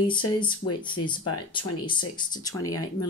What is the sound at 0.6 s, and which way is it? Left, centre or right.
Speech, left.